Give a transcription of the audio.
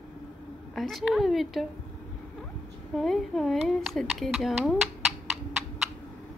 अच्छा मेरा बेटा, हाय हाय, सदके जाऊं।